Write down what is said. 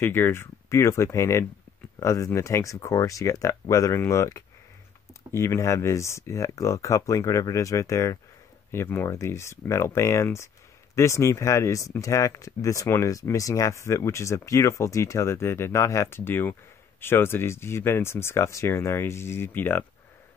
Figure's beautifully painted, other than the tanks, of course. You got that weathering look. You even have his that little cufflink, whatever it is right there. You have more of these metal bands. This knee pad is intact. This one is missing half of it, which is a beautiful detail that they did not have to do. Shows that he's been in some scuffs here and there. He's beat up.